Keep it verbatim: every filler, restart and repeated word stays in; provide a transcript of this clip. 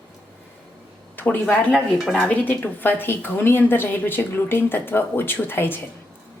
થોડી વાર લાગે, પણ આવી રીતે ટૂંપવાથી ઘઉંની અંદર રહેલું છે ગ્લુટેન તત્વ ઓછું થાય છે.